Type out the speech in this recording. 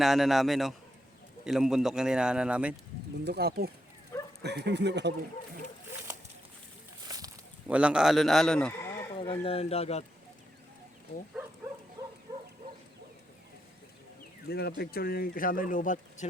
Dinaanan namin, no. Ilang bundok yung dinaanan namin. Bundok Apo. Bundok Apo. Walang kaalon-alon, no. Napakaganda ng dagat. Oh. Hindi naka-picture yung kasama yung lobat. Sila.